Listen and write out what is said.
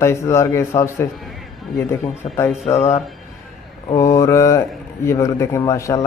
27,000 के हिसाब से। ये देखें 27,000। और ये बकरे देखें माशाल्लाह।